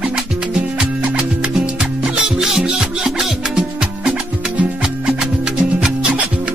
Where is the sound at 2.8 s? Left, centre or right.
Centre.